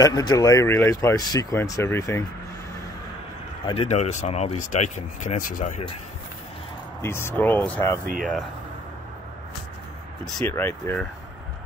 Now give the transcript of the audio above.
That and the delay relays probably sequence everything. I did notice on all these Daikin condensers out here, these scrolls have the, you can see it right there.